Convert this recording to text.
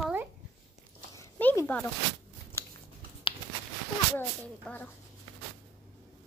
Call it baby bottle. Not really a baby bottle.